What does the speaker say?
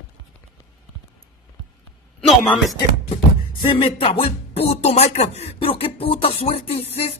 No mames, que se me trabó el puto Minecraft. Pero qué puta suerte es esta.